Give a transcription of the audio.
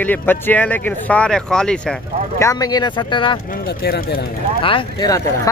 लिए बच्चे हैं लेकिन सारे खालिस हैं। क्या मंगे ना सट्टे दा? 13 13। हाँ? 13 13।